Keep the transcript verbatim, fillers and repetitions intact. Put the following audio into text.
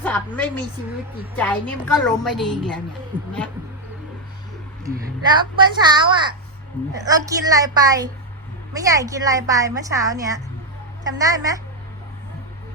ศัพท์ไม่มีชีวิตจิตใจนี่มันก็ลมไม่ดีอีกแล้วเนี่ยนะ แล้วเมื่อเช้าอ่ะ เรากินอะไรไป ไม่ใหญ่กินอะไรไปเมื่อเช้าเนี้ยจำได้ไหม